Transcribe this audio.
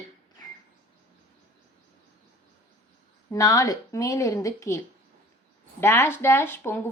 4 மேலிருந்து கீழ். Dash dash பொங்கு.